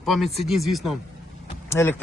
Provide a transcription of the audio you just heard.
Пам'ять сидінь, звісно, електро.